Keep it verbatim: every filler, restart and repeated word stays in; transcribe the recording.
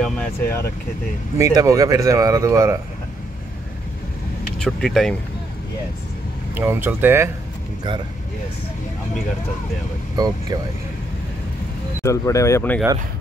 हम ऐसे यहाँ रखे थे। मीटअप हो गया फिर से हमारा दोबारा छुट्टी टाइम। यस। अब हम चलते हैं घर। यस, हम भी घर चलते हैं भाई। ओके भाई, चल पड़े भाई अपने घर।